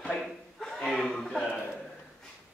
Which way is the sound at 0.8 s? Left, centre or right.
Centre.